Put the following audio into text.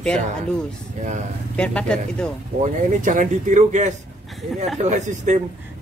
Biar halus. Ya, biar padat itu. Pokoknya ini jangan ditiru guys. Ini adalah sistem.